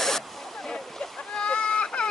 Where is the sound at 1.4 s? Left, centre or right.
Left.